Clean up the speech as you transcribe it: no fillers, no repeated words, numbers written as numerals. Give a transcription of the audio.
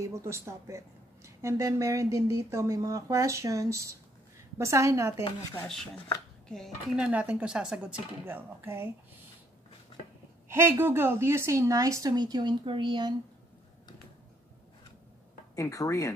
Able to stop it. And then, meron din dito, may mga questions. Basahin natin yung question. Okay. Tingnan natin kung sasagot si Google. Okay. Hey Google, do you say "nice to meet you" in Korean? In Korean,